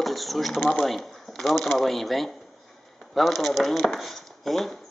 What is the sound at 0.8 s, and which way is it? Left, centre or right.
Speech, centre.